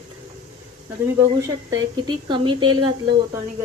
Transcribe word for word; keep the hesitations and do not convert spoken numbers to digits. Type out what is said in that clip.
तुम्ही बघू शकताय किती कमी तेल घातलं होतं आणि.